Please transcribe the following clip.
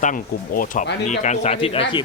ตั้งกลุ่มโอท็อปมีการสาธิตอาชีพ